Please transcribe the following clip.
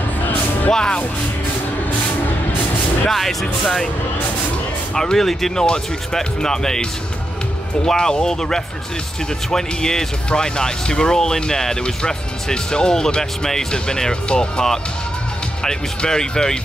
Wow. That is insane. I really didn't know what to expect from that maze. But wow, all the references to the 20 years of Fright Nights, they were all in there. There was references to all the best mazes that have been here at Thorpe Park. And it was very, very,